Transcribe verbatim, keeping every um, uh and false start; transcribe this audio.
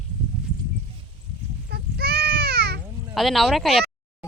ಅದನ್ನ ಅವರೆಕಾಯಿ.